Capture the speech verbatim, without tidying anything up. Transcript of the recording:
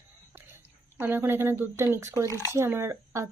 আমি এখন এখানে দুধটা মিক্স করে দিচ্ছি। আমার।